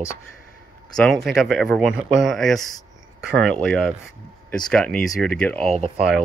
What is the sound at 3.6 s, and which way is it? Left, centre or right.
Speech, centre.